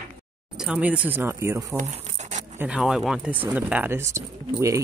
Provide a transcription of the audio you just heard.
Tell me this is not beautiful and how I want this in the baddest way.